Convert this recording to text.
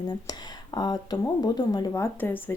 Тому буду малювати.